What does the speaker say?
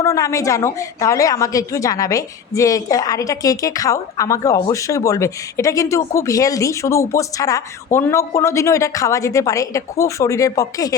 কোনো নামে জানো তাহলে আমাকে একটু জানাবে যে, আর এটা কে কে খাও আমাকে অবশ্যই বলবে। এটা কিন্তু খুব হেলদি, শুধু উপোস ছাড়া অন্য কোনো দিনও এটা খাওয়া যেতে পারে। এটা খুব শরীরের পক্ষে।